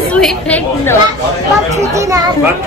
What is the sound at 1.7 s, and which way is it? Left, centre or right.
Speech, centre.